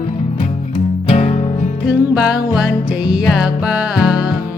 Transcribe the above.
ถึงบางวันจะยากบ้าง